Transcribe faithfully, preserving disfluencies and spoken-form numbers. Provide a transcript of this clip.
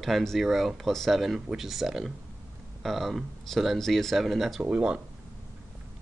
Times zero plus seven, which is seven. Um, so then z is seven, and that's what we want.